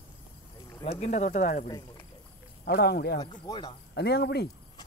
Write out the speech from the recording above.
പ്ലഗിന്റെ തൊട്ട് താഴെ പിടി. അവിടെ അങ്ങ് പിടി. അത് നീ അങ്ങ് പിടി.